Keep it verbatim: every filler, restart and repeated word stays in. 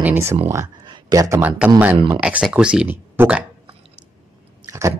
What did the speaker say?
Ini semua biar teman-teman mengeksekusi ini. Bukan. Akan